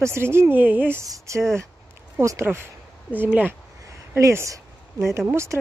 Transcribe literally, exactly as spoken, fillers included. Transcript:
Посередине есть остров, земля, лес на этом острове.